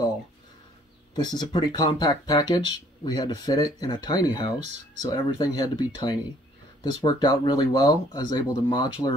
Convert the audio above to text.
This is a pretty compact package. We had to fit it in a tiny house, so everything had to be tiny. This worked out really well. I was able to modular.